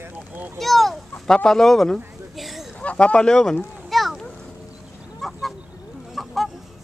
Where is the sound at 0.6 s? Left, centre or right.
Centre.